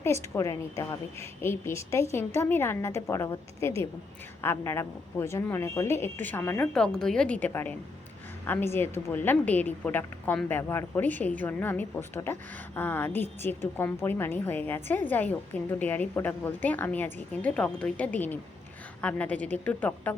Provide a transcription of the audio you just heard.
Paste করে নিতে হবে। এই পেস্টটাই কিন্তু আমি রান্নাতে পরবর্তীতে দেব। আপনারা প্রয়োজন মনে করলে একটু সামান্য টক দইও দিতে পারেন। আমি যেহেতু বললাম ডেয়ারি প্রোডাক্ট কম ব্যবহার করি, সেই জন্য আমি পোস্তটা দিচ্ছি একটু কম পরিমাণেই হয়ে গেছে। যাই হোক, কিন্তু ডেয়ারি প্রোডাক্ট বলতে আমি আজকে কিন্তু টক দইটা দিইনি। আপনাদের যদি একটু টক টক।